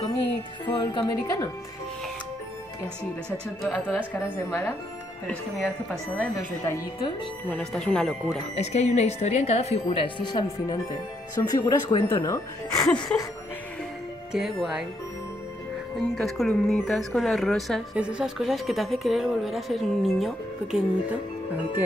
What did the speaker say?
Cómic folk americano. Y así, les ha hecho a todas caras de mala, pero es que mirad qué pasada los detallitos. Bueno, esta es una locura. Es que hay una historia en cada figura, esto es alucinante. Son figuras cuento, ¿no? Qué guay. Ay, las columnitas con las rosas. Es de esas cosas que te hace querer volver a ser un niño pequeñito. Ay, qué